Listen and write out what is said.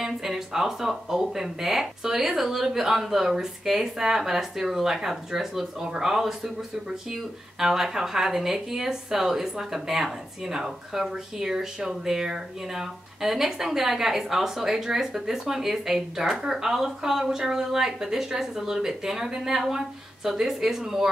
And it's also open back. So it is a little bit on the risque side, but I still really like how the dress looks overall. It's super, super cute. And I like how high the neck is. So it's like a balance, you know, cover here, show there, you know. And the next thing that I got is also a dress, but this one is a darker olive color, which I really like. But this dress is a little bit thinner than that one. So this is more